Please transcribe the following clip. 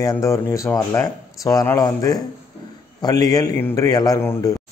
எந்த ஒரு நியூஸும் வரல. ஸோ அதனால் வந்து பள்ளிகள் இன்று எல்லாருக்கும் உண்டு.